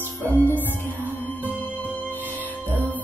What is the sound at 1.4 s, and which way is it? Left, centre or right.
Music, right.